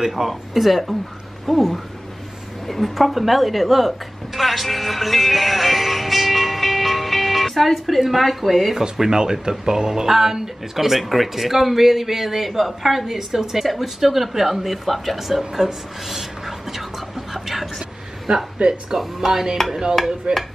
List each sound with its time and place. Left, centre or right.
0.0 s speech: centre
0.3 s speech: centre
2.9 s speech: centre
9.1 s speech: right; by 13.0 s centre
13.0 s speech: centre
18.6 s speech: right
18.9 s speech: centre
19.7 s a sound: right
20.3 s speech: right